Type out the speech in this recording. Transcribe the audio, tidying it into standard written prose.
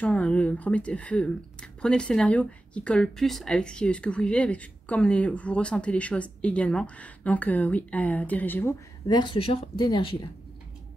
Prenez le scénario qui colle le plus avec ce que vous vivez, avec comme vous ressentez les choses également. Donc oui, dirigez-vous vers ce genre d'énergie-là.